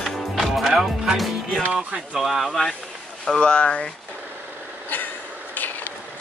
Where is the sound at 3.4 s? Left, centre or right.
Left.